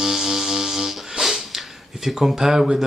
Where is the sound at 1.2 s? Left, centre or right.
Centre.